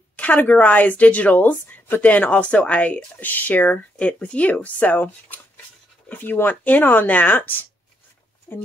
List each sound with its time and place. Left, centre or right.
0.1 s a woman's voice: left